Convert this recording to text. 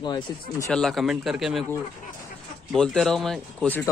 ऐसे इंशाल्लाह कमेंट करके मेरे को बोलते रहो, मैं कोशिश।